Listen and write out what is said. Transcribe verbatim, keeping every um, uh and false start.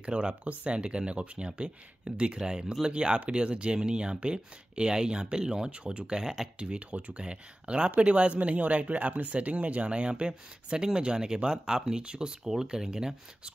रहा है और आपको सेंड करने का ऑप्शन यहाँ पे दिख रहा है। मतलब कि आपके डिवाइस में जेमिनी यहाँ पे ए आई यहाँ पे लॉन्च हो चुका है, एक्टिवेट हो चुका है। अगर आपके डिवाइस में नहीं हो रहा है एक्टिवेट, आपने सेटिंग में जाना है। यहाँ पे सेटिंग में जाने के बाद आप नीचे को स्क्रॉल करेंगे ना,